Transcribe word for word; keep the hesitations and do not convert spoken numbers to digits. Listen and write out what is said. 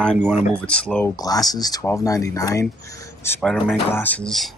You want to move it slow. Glasses, twelve ninety-nine. Spider-Man glasses.